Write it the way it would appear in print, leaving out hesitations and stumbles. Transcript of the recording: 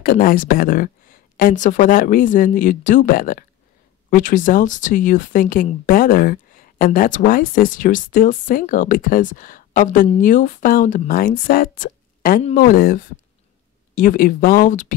Recognize better. And so for that reason, you do better, which results to you thinking better. And that's why, sis, you're still single, because of the newfound mindset and motive. You've evolved.